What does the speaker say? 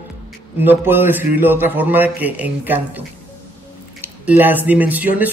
No puedo describirlo de otra forma que encanto. Las dimensiones.